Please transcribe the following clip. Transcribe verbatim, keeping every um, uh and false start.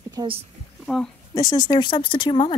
Because, well, this is their substitute mama.